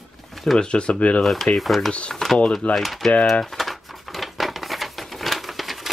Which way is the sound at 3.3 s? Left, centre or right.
Centre.